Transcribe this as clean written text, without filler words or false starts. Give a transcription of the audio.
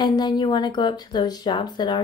And then you want to go up to those jobs that are